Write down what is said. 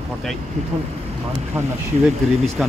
აი თვითონ მანქანაშივე გრიმის.